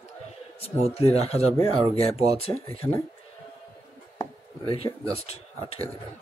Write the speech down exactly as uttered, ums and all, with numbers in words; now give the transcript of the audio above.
Smoothly রাখা যাবে, আর গ্যাপও আছে এখানে, রেখে জাস্ট আটকে দিবেন।